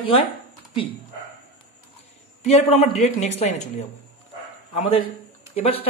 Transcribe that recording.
কি হয়? P. P এর পর আমরা ডিরেক্ট নেক্সট লাইনে চলে যাব। আমাদের এবার।